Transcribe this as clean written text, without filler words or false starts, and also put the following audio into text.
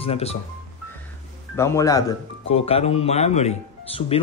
Né, pessoal? Dá uma olhada. Colocaram um mármore, subiram.